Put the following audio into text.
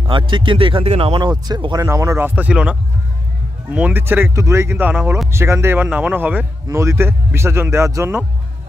আর ঠিক কিন্তু এখান থেকে নামানো হচ্ছে, ওখানে নামানোর রাস্তা ছিল না, মন্দির ছেড়ে একটু দূরেই কিন্তু আনা হলো। সেখান থেকে এবার নামানো হবে নদীতে বিসর্জন দেওয়ার জন্য।